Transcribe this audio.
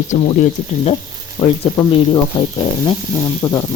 ഒഴിച്ച് മൂടി വെച്ചിട്ടുണ്ട്. ഒഴിച്ചപ്പം വീഡിയോ ഓഫായി പോയായിരുന്നേ. ഇനി നമുക്ക് തുറന്നു.